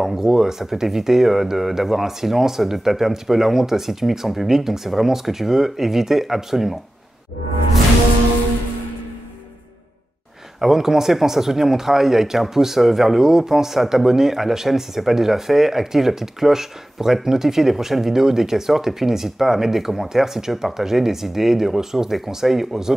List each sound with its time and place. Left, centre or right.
0.0 s speech: centre
10.6 s speech: centre